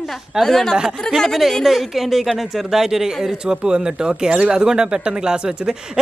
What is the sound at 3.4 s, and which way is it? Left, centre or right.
Speech, right.